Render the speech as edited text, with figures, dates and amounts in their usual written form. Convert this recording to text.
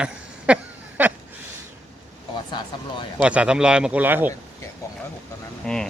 ประวัติศาสตร์ซ้ำรอยอ่ะ ประวัติศาสตร์ทำลอยมันก็106 แกะกล่อง106ตอนนั้น อืม